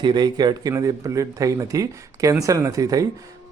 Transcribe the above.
રહી કે અટકી નથી થઈ નથી, કેન્સલ નથી થઈ.